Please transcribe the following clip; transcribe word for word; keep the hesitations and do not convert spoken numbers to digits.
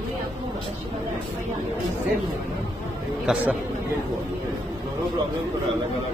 Kasa.